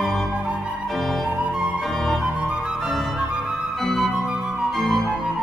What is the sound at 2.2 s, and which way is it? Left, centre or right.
Music, centre.